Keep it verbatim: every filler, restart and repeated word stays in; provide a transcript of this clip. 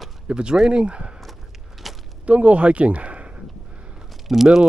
If it's raining, don't go hiking in the middle.